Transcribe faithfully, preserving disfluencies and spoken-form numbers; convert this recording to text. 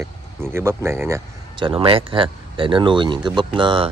Những cái búp này cả nhà cho nó mát ha, để nó nuôi những cái búp nó.